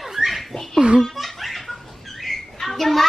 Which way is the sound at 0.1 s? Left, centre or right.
Centre.